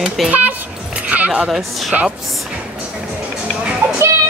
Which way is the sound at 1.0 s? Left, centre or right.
Right.